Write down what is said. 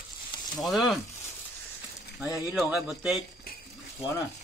Ngon thôi. Này ít lòng cái bột tết quá nè.